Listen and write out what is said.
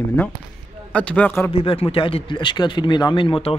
منا. اطباق ربي يبارك متعددة الاشكال في الميلامين.